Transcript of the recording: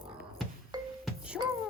슝.